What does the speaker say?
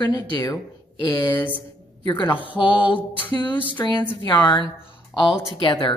You're going to do is you're going to hold two strands of yarn all together.